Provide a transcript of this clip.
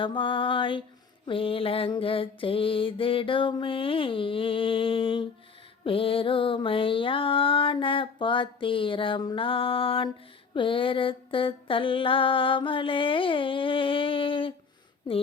விளங்கச் செய்திடுமே. வெறுமையான பாத்திரம் நான் வெறுத்து தள்ளாமலே.